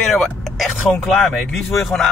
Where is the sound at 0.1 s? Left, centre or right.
Centre.